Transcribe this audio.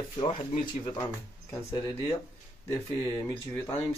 في واحد multivitamine كان سالي ليا، داير فيه multivitamine.